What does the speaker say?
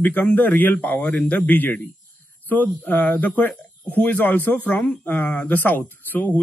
Become the real power in the BJD. So who is also from the south, so who